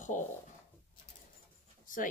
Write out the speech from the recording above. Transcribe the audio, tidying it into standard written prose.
Hole so that